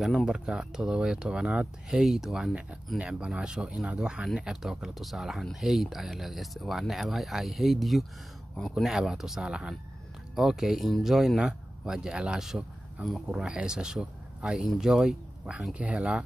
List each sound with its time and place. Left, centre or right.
0.0 s speech: centre